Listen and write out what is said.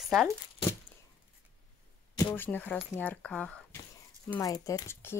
W różnych rozmiarkach majteczki.